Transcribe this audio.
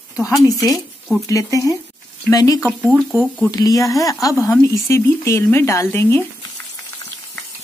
तो हम इसे कूट लेते हैं। मैंने कपूर को कूट लिया है। अब हम इसे भी तेल में डाल देंगे।